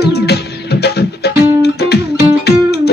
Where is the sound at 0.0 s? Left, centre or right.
Left.